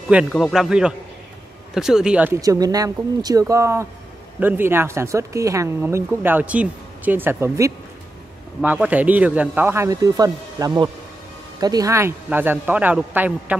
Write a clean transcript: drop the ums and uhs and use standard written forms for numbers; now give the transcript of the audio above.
Quyền của Mộc Lam Huy rồi. Thực sự thì ở thị trường miền Nam cũng chưa có đơn vị nào sản xuất cái hàng Minh Quốc Đào chim trên sản phẩm VIP mà có thể đi được dàn tó 24 phân là một. Cái thứ hai là dàn tó đào đục tay.